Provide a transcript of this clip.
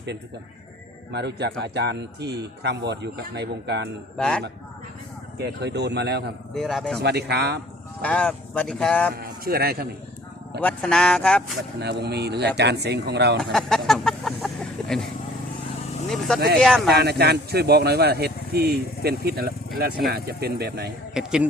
เป็นพิษครับมารู้จักอาจารย์ที่คร่ำวอดอยู่กับในวงการ บาส แกเคยโดนมาแล้วครับ ดีราเบ สวัสดีครับ ครับสวัสดีครับ ชื่ออะไรครับนี่ วัฒนาครับ วัฒนาวงศ์มีหรืออาจารย์เสงของเรานะครับ นี่เป็นสัตว์เกียม อาจารย์ช่วยบอกหน่อยว่าเห็ดที่เป็นพิษน่ะลักษณะจะเป็นแบบไหน เห็ดกิน